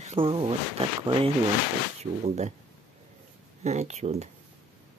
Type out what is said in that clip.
Вот такое наше чудо. А чудо.